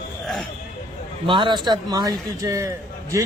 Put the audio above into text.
महाराष्ट्रात महायुतीचे जे.